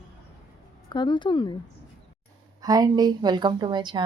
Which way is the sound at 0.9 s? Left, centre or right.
Centre.